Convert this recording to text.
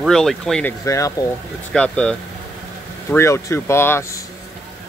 Really clean example. It's got the 302 Boss.